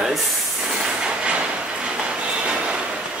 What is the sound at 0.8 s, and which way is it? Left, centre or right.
Train, centre.